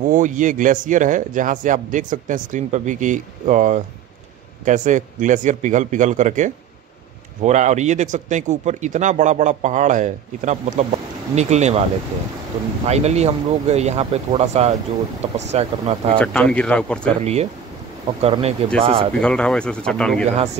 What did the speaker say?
वो ये ग्लेशियर है जहाँ से आप देख सकते हैं स्क्रीन पर भी कि कैसे ग्लेशियर पिघल पिघल करके हो रहा है। और ये देख सकते हैं कि ऊपर इतना बड़ा बड़ा पहाड़ है, इतना मतलब निकलने वाले थे। तो फाइनली हम लोग यहाँ पे थोड़ा सा जो तपस्या करना था चट्टान गिर रहा है ऊपर से, कर लिए। और करने के बाद जैसे पिघल रहा है वैसे चट्टान गिर रहा है। यहाँ से।